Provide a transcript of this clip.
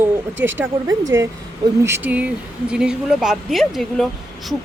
চেষ্টা করবেন যে ওই মিষ্টি জিনিসগুলো বাদ দিয়ে যেগুলো।